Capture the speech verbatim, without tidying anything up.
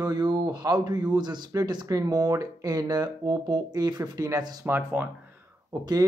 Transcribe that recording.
Show you how to use a split screen mode in uh, Oppo A fifteen S smartphone. Okay.